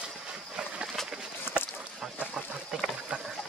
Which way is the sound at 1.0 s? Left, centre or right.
Centre.